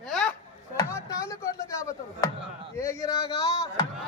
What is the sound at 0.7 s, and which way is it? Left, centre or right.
Speech, centre.